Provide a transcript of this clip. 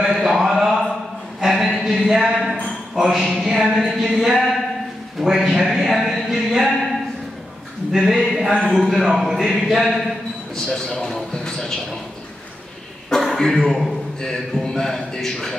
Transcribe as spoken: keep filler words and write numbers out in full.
Teala emir kiriye, aşitî emir kiriye, wekhevî emir kiriye, divê em gotina Xwedê bikin. Ser seran hatin, ser çavan hatin. Îro bo me êş û.